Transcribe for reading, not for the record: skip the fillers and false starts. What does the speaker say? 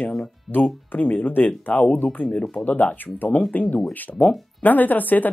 Do primeiro dedo, tá? Ou do primeiro pododáctilo. Então não tem duas, tá bom? Na letra C está